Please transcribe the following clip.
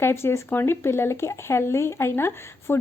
చేసుకోండి. పిల్లలకి హెల్దీ అయిన ఫుడ్.